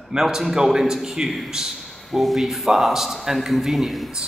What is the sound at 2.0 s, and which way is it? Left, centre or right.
Speech, centre.